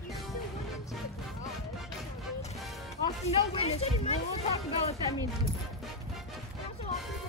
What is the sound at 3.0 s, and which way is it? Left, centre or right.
Speech, centre.